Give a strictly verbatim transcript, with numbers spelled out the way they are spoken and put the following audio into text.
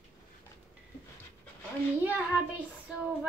Und hier habe ich so